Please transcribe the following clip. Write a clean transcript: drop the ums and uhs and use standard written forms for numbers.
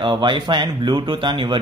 Wi-Fi and Bluetooth on your